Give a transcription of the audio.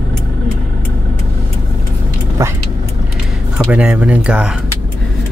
ໄປ ເຂົ້າໄປໃນມື້ໜຶ່ງກະ.